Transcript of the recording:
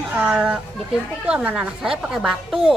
Ditimpuk tuh sama anak saya pakai batu.